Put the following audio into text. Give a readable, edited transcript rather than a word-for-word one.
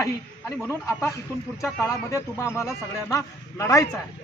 नाही. आणि म्हणून आता इथून पुढच्या काळामध्ये तुम्हा आम्हाला सगळ्यांना लढायचं आहे.